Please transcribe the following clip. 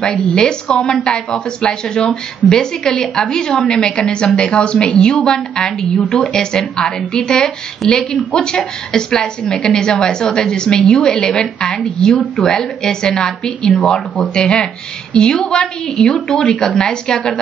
By less common type of spliceosome. Basically अभी जो हमने मैकेनिज्म देखा उसमें U1 and U2 snRNP थे, लेकिन कुछ स्प्लाइसिंग मैकेनिज्म वैसे होते हैं जिसमें U11 and U12 snRNP involve होते हैं। U1 U2 recognise क्या करता